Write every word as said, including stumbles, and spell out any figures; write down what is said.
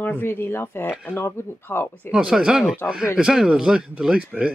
I really love it, and I wouldn't part with it. Well, so it's only, I really it's only the, the least bit.